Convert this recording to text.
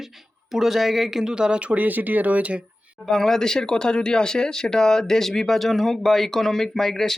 পুরো জায়গায় কিন্তু তারা ছড়িয়ে ছিটিয়ে রয়েছে। বাংলাদেশের কথা যদি আসে, সেটা দেশ বিভাজন হোক বা ইকোনমিক মাইগ্রেশন।